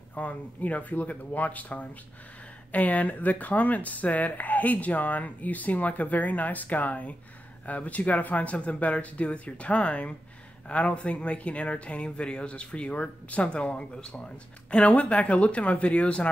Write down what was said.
On, you know, if you look at the watch times. And the comment said, "Hey John, you seem like a very nice guy, but you got to find something better to do with your time. I don't think making entertaining videos is for you," or something along those lines. And I went back, I looked at my videos, and I